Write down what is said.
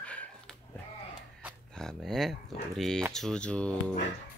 네. 다음에 또 우리 주주.